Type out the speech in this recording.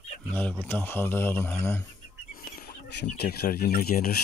Bunları buradan kaldıralım hemen. Şimdi tekrar yine gelir.